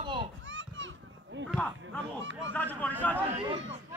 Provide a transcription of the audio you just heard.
Prva, bravo, izađi Bor, izađi!